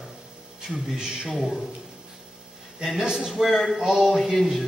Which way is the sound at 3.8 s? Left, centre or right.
Centre.